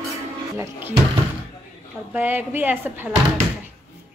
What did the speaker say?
लड़की और बैग भी ऐसे फैला रखा है।